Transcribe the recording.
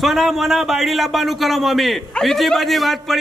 સોના મોના બાયડી લાવવાનું કરો મમ્મી, બીજી બધી વાત પડી.